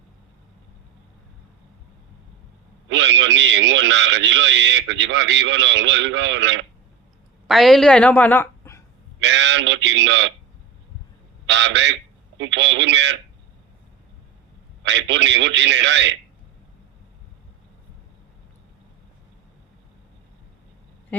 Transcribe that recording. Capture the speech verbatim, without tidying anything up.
รวยงวดนี้งวดหน้าก็สิรวยอีกก็สิพาพี่พาน้องรวยคือเก่านะ ไปเรื่อยๆเนาะพ่อเนาะ แม่นบ่ทิมดอกตราบใดคุณพ่อคุณแม่ให้พุทธนี้พุทธศีลให้ได้ ให